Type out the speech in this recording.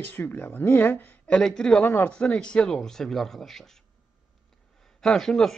Eksi yüklü levha. Niye? Elektrik alan artıdan eksiye doğru sevgili arkadaşlar. Ha, şunu da